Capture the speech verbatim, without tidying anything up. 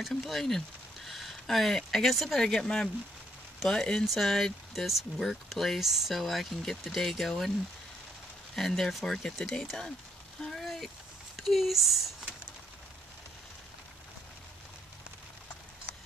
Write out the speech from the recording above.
Complaining. All right, I guess I better get my butt inside this workplace so I can get the day going and therefore get the day done. All right, peace.